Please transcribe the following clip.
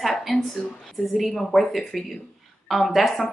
Tap into. Is it even worth it for you? That's something.